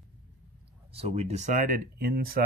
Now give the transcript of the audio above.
So we decided inside.